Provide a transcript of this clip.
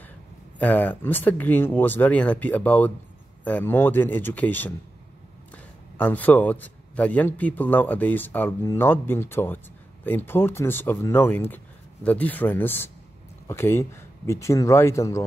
Mr. Green was very unhappy about modern education and thought that young people nowadays are not being taught the importance of knowing the difference, okay, between right and wrong.